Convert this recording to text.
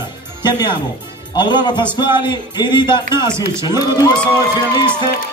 Chiamiamo Aurora Pasquali e Irida Nasic, loro due sono le finaliste.